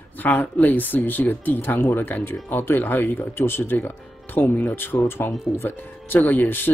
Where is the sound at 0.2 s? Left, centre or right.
Left.